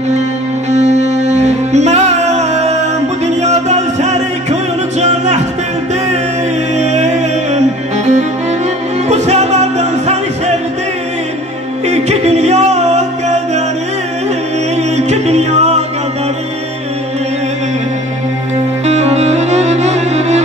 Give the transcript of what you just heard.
Mən bu dünyada səni könlü cənnət bildim. Bu səbəbdən səni sevdim. İki dünya qədəri, iki dünya qədəri.